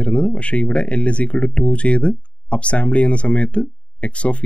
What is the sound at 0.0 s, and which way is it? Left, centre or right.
Speech, left.